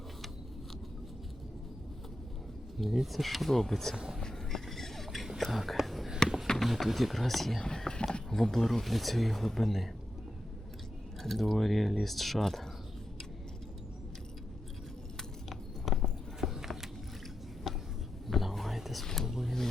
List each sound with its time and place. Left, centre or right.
2.7 s speech: centre
3.9 s speech: centre
4.2 s a sound: centre
6.6 s speech: centre
7.6 s speech: centre
11.2 s speech: centre
15.4 s biting: centre
16.4 s a sound: centre
18.3 s whispering: centre
19.0 s a sound: centre